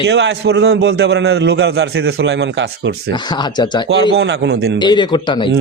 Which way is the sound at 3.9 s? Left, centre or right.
Right.